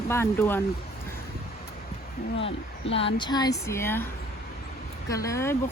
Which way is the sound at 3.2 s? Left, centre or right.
Centre.